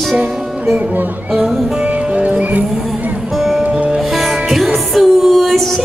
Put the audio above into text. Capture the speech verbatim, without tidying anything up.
伤了我的脸，告诉我。